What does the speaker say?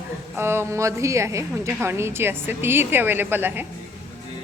मधही आहे, म्हणजे हनी जी असते तीही इथे अवेलेबल आहे.